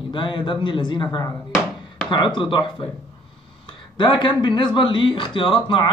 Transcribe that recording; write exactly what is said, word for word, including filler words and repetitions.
ده ده ابن لذينه فعلا يعني، عطر تحفة يعني. ده كان بالنسبة لاختياراتنا.